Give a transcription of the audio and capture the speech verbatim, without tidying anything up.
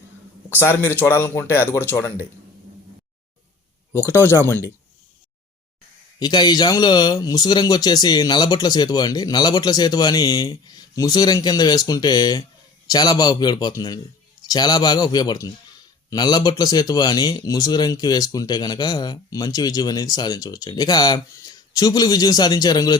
ఒకసారి మీరు చూడాలనుకుంటే అది కూడా చూడండి. ఒకటో జామండి. ఇక ఈ జాములో ముసుగు రంగు వచ్చేసి నల్లబొట్ల సేతువ అండి. నల్లబొట్ల సేతువ అని ముసుగు రంగు కింద వేసుకుంటే చాలా బాగా ఉపయోగపడుతుందండి, చాలా బాగా ఉపయోగపడుతుంది. నల్లబొట్ల సేతువ అని ముసుగు రంగుకి వేసుకుంటే కనుక మంచి విజయం అనేది సాధించవచ్చండి. ఇక చూపులు విజయం సాధించే రంగులు.